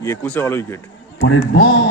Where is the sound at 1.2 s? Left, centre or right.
Left.